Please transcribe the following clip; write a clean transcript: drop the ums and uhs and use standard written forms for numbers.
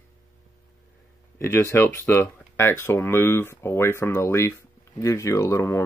It just helps the axle move away from the leaf. Gives you a little more